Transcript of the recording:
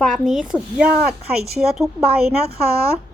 ฟาร์มนี้สุดยอดไข่เชื้อทุกใบนะคะ